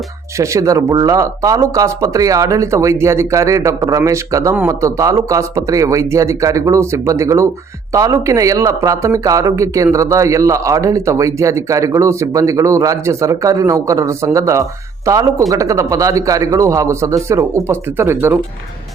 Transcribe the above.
ಶಶಿಧರ್ ಬುಳ್ಳ, ತಾಲೂಕು ಆಸ್ಪತ್ರೆಯ ಆಡಳಿತ ವೈದ್ಯಾಧಿಕಾರಿ ಡಾಕ್ಟರ್ ರಮೇಶ್ ಕದಂ ಮತ್ತು ತಾಲೂಕು ಆಸ್ಪತ್ರೆಯ ವೈದ್ಯಾಧಿಕಾರಿಗಳು, ಸಿಬ್ಬಂದಿಗಳು, ತಾಲೂಕಿನ ಎಲ್ಲ ಪ್ರಾಥಮಿಕ ಆರೋಗ್ಯ ಕೇಂದ್ರದ ಎಲ್ಲ ಆಡಳಿತ ವೈದ್ಯಾಧಿಕಾರಿಗಳು, ಸಿಬ್ಬಂದಿಗಳು, ರಾಜ್ಯ ಸರ್ಕಾರಿ ನೌಕರರ ಸಂಘದ ತಾಲೂಕು ಘಟಕದ ಪದಾಧಿಕಾರಿಗಳು ಹಾಗೂ ಸದಸ್ಯರು ಉಪಸ್ಥಿತರಿದ್ದರು.